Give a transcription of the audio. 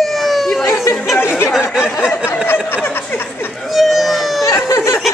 He likes it.